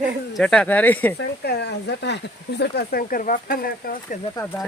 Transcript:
જટાધારી. શંકર, જટા શંકર બાપાને કહો કે જટાધારી.